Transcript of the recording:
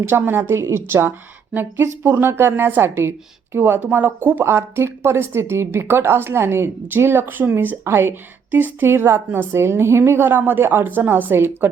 तुमच्या मनातील इच्छा नक्कीच पूर्ण करण्यासाठी किंवा तुम्हाला खूप आर्थिक परिस्थिती बिकट असल्याने जी लक्ष्मी आहे ती स्थिर राहत नसेल, नेहमी घरामध्ये अडचण असेल.